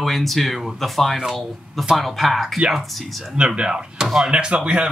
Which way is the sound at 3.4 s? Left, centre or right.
Right.